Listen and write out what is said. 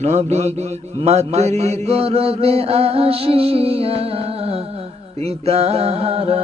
নবী মাতৃ গর্ভে আসিয়া পিতা।